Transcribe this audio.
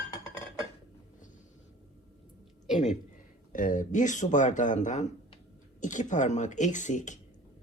Evet, bir su bardağından iki parmak eksik.